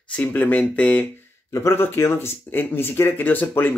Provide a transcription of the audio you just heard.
Simplemente, lo peor es que yo ni siquiera he querido ser polémico.